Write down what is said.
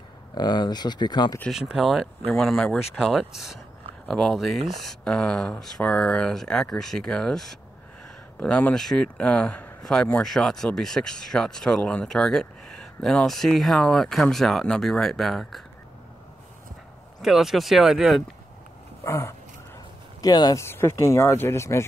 This must be a competition pellet. They're one of my worst pellets of all these, as far as accuracy goes. But I'm going to shoot 5 more shots. There'll be 6 shots total on the target. Then I'll see how it comes out, and I'll be right back. Okay, let's go see how I did. Again, that's 15 yards. I just measured.